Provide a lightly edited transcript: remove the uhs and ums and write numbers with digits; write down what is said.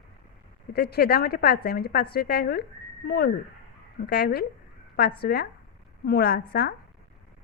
इथे छेदामध्ये 5 आहे, म्हणजे पाचवे काय होईल? मूळ होईल. काय होईल? पाचव्या मुळाचा.